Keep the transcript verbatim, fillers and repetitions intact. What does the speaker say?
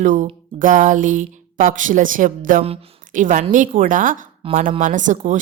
గాలి, పక్షుల శబ్దం ఇవన్నీ కూడా మన మనసుకు.